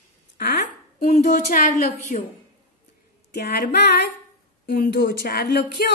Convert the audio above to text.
આ ઊંધો 4 લખ્યો. ત્યારબાદ ઊંધો 4 લખ્યો.